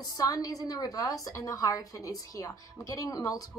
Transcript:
The Sun is in the reverse and the Hierophant is here. I'm getting multiple